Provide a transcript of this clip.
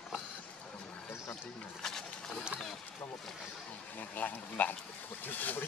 ខ្ញុំចាំទីណា មានកម្លាំងបាន។